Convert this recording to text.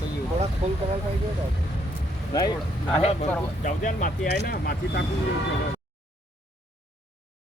थोडा खोल करायला पाहिजे होता. नाही. आहे, बरोबर. जाऊ द्या ना, माती आहे ना, माती टाकून देऊ तेवढं.